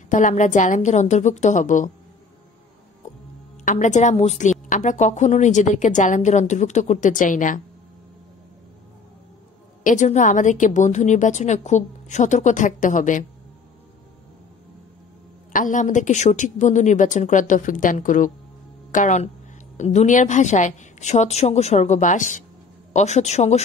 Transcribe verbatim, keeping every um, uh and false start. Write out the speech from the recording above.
তাহলে আমরা জালেমদের অন্তর্ভুক্ত হব। আমরা যারা মুসলিম, আমরা কখনো নিজেদেরকে জালেমদের অন্তর্ভুক্ত করতে চাই না। এজন্য আমাদেরকে বন্ধু নির্বাচনে খুব সতর্ক থাকতে হবে। আল্লাহ আমাদেরকে সঠিক বন্ধু নির্বাচন করার তৌফিক দান করুক। কারণ দুনিয়ার ভাষায় সৎসঙ্গ স্বর্গবাস, অসৎসঙ্গ।